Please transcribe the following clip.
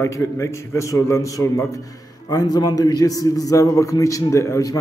Takip etmek ve sorularını sormak. Aynı zamanda ücretsiz yıldızname bakımı için de Ercüment